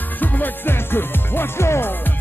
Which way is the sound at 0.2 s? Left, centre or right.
Left.